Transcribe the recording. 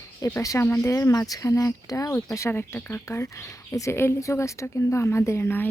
এ পাশে আমাদের, মাঝখানে একটা, ওই পাশে আর একটা কাকার। এই যে এই লিচু গাছটা কিন্তু আমাদের না।